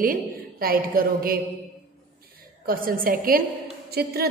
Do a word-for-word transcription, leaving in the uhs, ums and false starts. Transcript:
Right करोगे। Question second, चित्र।